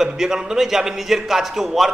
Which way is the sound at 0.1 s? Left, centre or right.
Centre.